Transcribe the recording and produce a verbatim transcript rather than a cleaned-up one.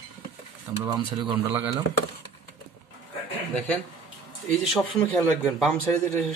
আমরা বাম সাইডে গরমটা লাগাইলাম। দেখেন এই যে সবসময় খেয়াল রাখবেন বাম সাইডে যেটা।